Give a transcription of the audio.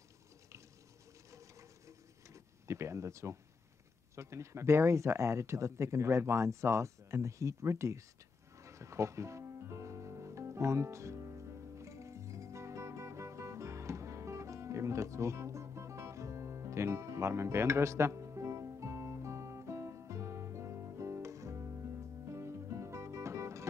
Die Beeren dazu. Berries are added to the thickened red wine sauce and the heat reduced. Kochen. Und geben dazu den warmen Beerenröster.